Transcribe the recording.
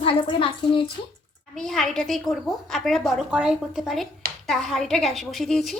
ভালো করে মাখিয়ে নিয়েছি। আমি এই হাঁড়িটাতেই করব, আপনারা বড় কড়াই করতে পারেন। তা হাঁড়িটা গ্যাস বসিয়ে দিয়েছি।